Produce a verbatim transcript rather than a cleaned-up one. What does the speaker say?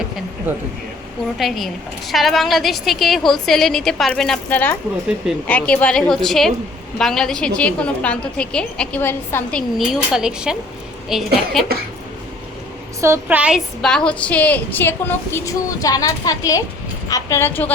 দেখেন, পুরোটাই। পুরোটাই রিয়েল। সারা বাংলাদেশ থেকে হোলসেলে নিতে পারবেন আপনারা। পুরোটাই পেন্ট করা। একেবারে হচ্ছে বাংলাদেশের যে কোনো প্রান্ত থেকে, একেবারে something new collection. এই যে দেখেন। সো প্রাইস বা হচ্ছে যে কোনো কিছু জানার থাকলে আপনারা যোগাযোগ।